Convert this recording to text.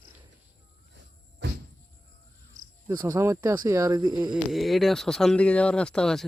শশা মারতে আসি, আর এটা শ্মশান দিকে যাওয়ার রাস্তাও আছে।